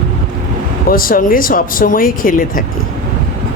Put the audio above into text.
ওর সঙ্গে সবসময়ই খেলে থাকে।